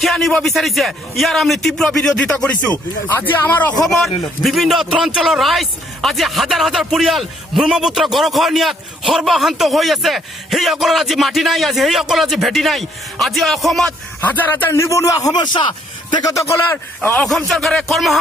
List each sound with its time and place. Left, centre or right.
0.0 s a man's voice: centre
2.7 s speech: left
3.8 s a man's voice: centre
14.2 s speech: left
14.7 s a man's voice: left
16.6 s speech: left
17.5 s a man's voice: centre